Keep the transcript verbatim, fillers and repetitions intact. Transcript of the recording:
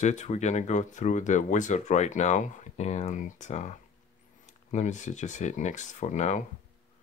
It we're gonna go through the wizard right now, and uh, let me see, just hit next for now.